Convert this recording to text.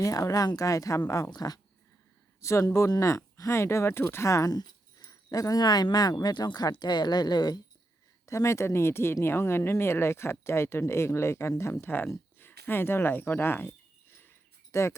นี่เอาร่างกายทำเอาค่ะ ส่วนบุญน่ะ ให้ด้วยวัตถุทาน แล้วก็ง่ายมากไม่ต้องขัดใจอะไรเลย ถ้าไม่ตนีทีเหนียวเงินไม่มีอะไรขัดใจตนเองเลยการทำทาน ให้เท่าไหร่ก็ได้ แต่